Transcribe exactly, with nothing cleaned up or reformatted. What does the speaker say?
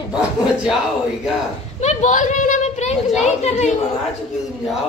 जाओ होएगा। मैं बोल रही हूँ ना, मैं प्रैंक नहीं कर रही हूँ। बना चुकी तुम जाओ।